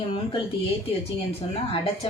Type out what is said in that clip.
முன்கழுத்து ஏற்றி வச்சிங்கன்னு சொன்னால் அடைச்ச.